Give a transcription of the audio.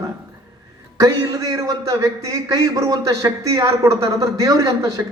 ಕೈ ಇಲ್ಲದೆ ಇರುವಂಥ ವ್ಯಕ್ತಿ ಕೈ ಬರುವಂಥ ಶಕ್ತಿ ಯಾರು ಕೊಡ್ತಾರೆ ಅಂದ್ರೆ ದೇವ್ರಿಗೆ ಅಂತ ಶಕ್ತಿ.